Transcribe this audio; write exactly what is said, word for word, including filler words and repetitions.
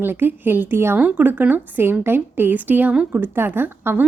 அவங்களுக்கு ஹெல்த்தியாகவும் கொடுக்கணும், சேம் டைம் டேஸ்டியாகவும் கொடுத்தா தான் அவங்க.